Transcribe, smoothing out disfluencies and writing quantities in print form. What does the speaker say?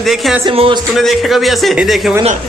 देखे ऐसे मोमोज? तूने देखे कभी ऐसे? नहीं देखे होंगे ना।